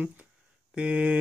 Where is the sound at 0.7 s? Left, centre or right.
Centre.